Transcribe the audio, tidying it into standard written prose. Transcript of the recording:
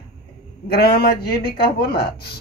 Grama de bicarbonato.